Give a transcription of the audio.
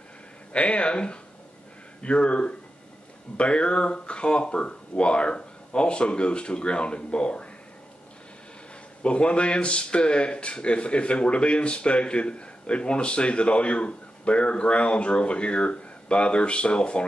And your bare copper wire also goes to a grounding bar. But when they inspect, if it were to be inspected, they'd want to see that all your bare grounds are over here by themselves on.